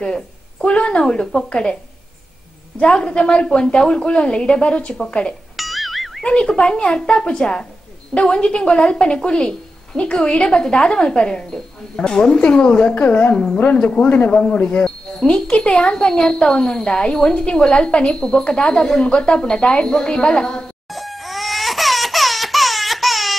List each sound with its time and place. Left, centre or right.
0.0 s speech: centre
2.8 s a woman's voice: centre
5.6 s music: centre
6.2 s a woman's voice: centre
12.9 s a woman's voice: left
14.0 s speech: left
14.3 s a woman's voice: left
20.9 s crying: centre